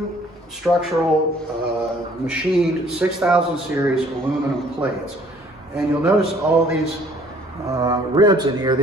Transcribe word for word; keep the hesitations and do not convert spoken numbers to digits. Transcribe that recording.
Structural uh, machined six thousand series aluminum plates. And you'll notice all these uh, ribs in here.